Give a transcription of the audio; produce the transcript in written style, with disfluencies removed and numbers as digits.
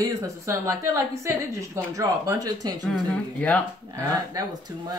Business or something like that. Like you said, it's just gonna draw a bunch of attention to you. Yeah. That was too much.